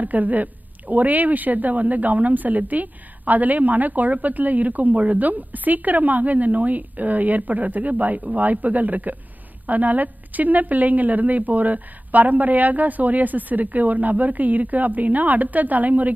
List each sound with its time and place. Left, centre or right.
0.0 s a woman's voice: right